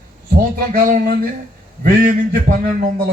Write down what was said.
సంవత్సరం కాలంలోనే 1000 నుంచి 1200.